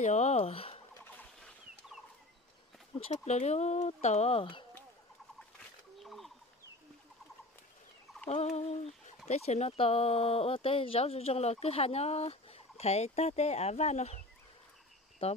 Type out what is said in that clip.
Rồi chấp lời liu tàu. Ô, tới chuyện nó to, tới giáo dục trong là cứ hai nó thấy ta tới á va nó.